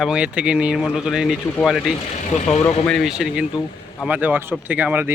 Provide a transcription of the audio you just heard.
এবং এর থেকে নিম্ন নিচু কোয়ালিটি, তো সব রকমের মেশিন কিন্তু আমাদের ওয়ার্কশপ থেকে আমরা।